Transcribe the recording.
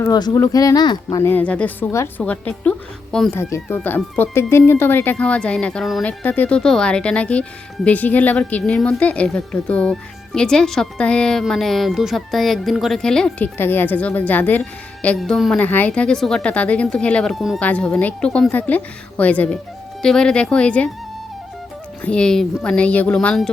রসগুলো খেলে না মানে যাদের সুগারটা একটু কম থাকে, তো প্রত্যেক দিন কিন্তু আবার এটা খাওয়া যায় না, কারণ অনেকটা তেতো তো, আর এটা নাকি বেশি খেলে আবার কিডনির মধ্যে এফেক্ট হয়। তো এই যে সপ্তাহে মানে 2 সপ্তাহে একদিন করে খেলে ঠিকঠাকই আছে। তবে যাদের একদম মানে হাই থাকে সুগারটা, তাদের কিন্তু খেলে আবার কোনো কাজ হবে না, একটু কম থাকলে হয়ে যাবে। তো এবারে দেখো এই যে এই মানে ইয়েগুলো মালঞ্চ।